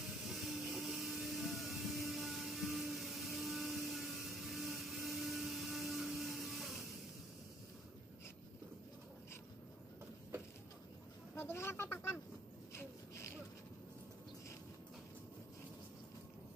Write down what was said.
Pwede nyo lang pa pang clamp.